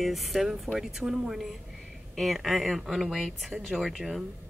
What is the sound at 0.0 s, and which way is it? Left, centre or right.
Speech, centre.